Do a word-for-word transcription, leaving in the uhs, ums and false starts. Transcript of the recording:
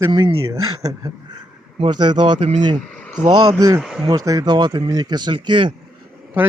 Мені. Можете віддавати мені клади, можете віддавати мені кошельки.